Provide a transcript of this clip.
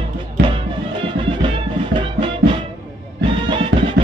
(no speech)